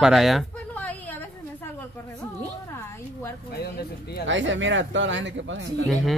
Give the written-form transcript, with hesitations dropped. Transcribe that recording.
Para allá. Bueno, ahí a veces me salgo al corredor, ahí jugar con Ahí donde su tía. Ahí se mira toda la gente que pasa en el camino.